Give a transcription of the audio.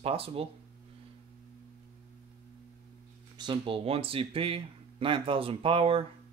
Possible. Simple 1 CP, 9,000 power.